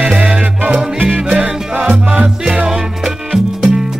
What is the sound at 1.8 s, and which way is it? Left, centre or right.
Music, centre.